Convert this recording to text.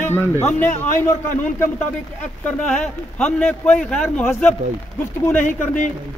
हमने आइन और कानून के मुताबिक एक्ट करना है, हमने कोई गैर मुहज़्ज़ब गुफ्तगू नहीं करनी।